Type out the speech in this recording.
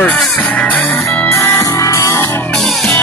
Works.